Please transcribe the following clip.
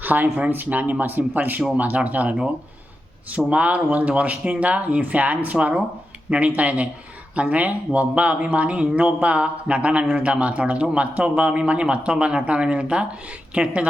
Hi friends, ನಾನು ನಿಮ್ಮ simple Shivu ಮಾತಾಡ್ತಾ ಇರೋದು. ಸುಮಾರು ಒಂದು ವರ್ಷದಿಂದ ಈ ಫ್ಯಾನ್ಸ್ ವಾರು ನಡೀತಾ ಇದೆ. ಅಂದರೆ ಒಬ್ಬ ಅಭಿಮಾನಿ ಇನ್ನೊಬ್ಬ ನಟನ ವಿರುದ್ಧ ಮಾತಾಡೋದು, ಮತ್ತೊಬ್ಬ ಅಭಿಮಾನಿ ಮತ್ತೊಬ್ಬ ನಟನ ವಿರುದ್ಧ ಕೆಟ್ಟದ.